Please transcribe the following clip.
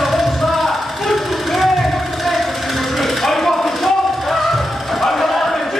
Vamos lá! Muito bem, muito bem! Olha o golpe, João! Olha o golpe.